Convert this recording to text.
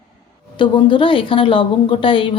তো বন্ধুরা, এখানে লবঙ্গটা এইভাবে।